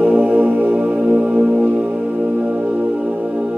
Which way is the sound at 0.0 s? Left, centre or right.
Right.